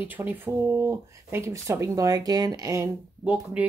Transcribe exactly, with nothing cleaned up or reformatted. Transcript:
twenty-four. Thank you for stopping by again and welcome to